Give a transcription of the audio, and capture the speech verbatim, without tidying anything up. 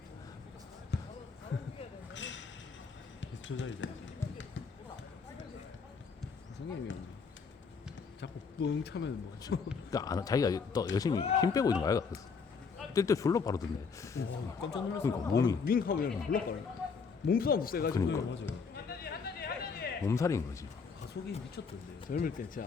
계속 저 자리 자리. 성현이 형 자꾸 뻥 차면 뭐. 그러니까 안, 자기가 또 열심히 힘 빼고 있는 거야. 뛸 때 졸라 빠르던데. 와, 깜짝 놀랐어요. 그러니까 몸이 윙 하면 졸라 빨라. 몸싸움도 세가지고. 그러니까. 네, 맞아요. 몸살인 거지. 가속이 미쳤던데. 젊을 때 진짜.